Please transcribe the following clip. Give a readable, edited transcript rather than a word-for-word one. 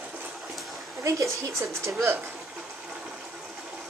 I think it's heat sensitive, look.